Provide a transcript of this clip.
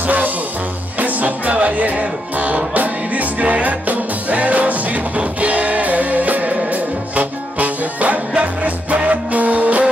Ojos, es un caballero formal y discreto, pero si tú quieres, te falta respeto.